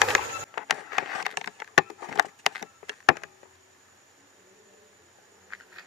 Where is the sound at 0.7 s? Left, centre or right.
Centre.